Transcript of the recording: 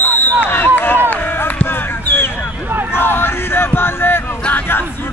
Fuori le palle, ragazzi!